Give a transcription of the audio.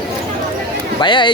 ভাইয়া।